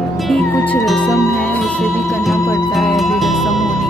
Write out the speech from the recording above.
भी कुछ रस्म है उसे भी करना पड़ता है। अभी रस्म होने।